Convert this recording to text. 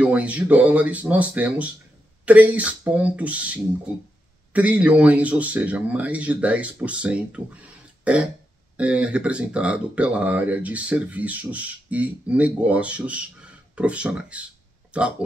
De dólares, nós temos 3,5 trilhões, ou seja, mais de 10% é representado pela área de serviços e negócios profissionais, tá?